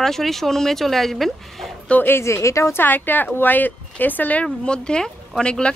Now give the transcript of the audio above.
সরাসরি শোরুমে চলে আসবেন। তো এই যে এটা হচ্ছে আরেকটা YSL এর মধ্যে অনেকগুলা।